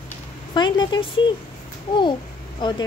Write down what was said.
Find letter C. O. Oh, there.